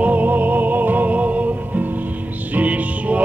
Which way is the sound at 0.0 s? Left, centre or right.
Right.